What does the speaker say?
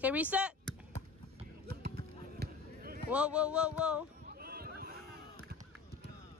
Okay, reset. Whoa, whoa, whoa, whoa.